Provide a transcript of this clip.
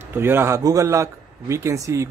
तो ये रहा Google lock. We can see.